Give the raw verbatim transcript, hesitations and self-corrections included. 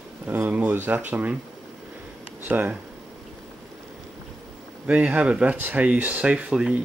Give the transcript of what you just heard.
Uh, more zaps, I mean. So there you have it. That's how you safely